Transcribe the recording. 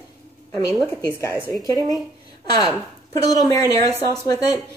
I mean, look at these guys. Are you kidding me? Put a little marinara sauce with it.